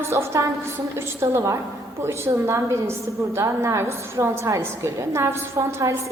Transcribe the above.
Nervus ophthalmicus'un 3 dalı var. Bu üç dalından birincisi burada nervus frontalis görülüyor. Nervus frontalis.